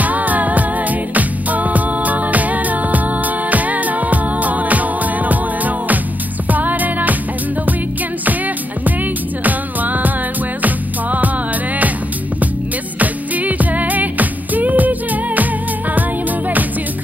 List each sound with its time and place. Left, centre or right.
0.0 s music: right
6.5 s music: right
9.4 s music: right
13.0 s music: right